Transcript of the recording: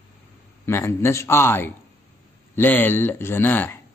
ما عندناش I. L'aile جناح.